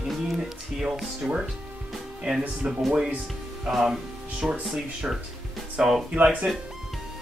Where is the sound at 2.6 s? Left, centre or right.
Centre.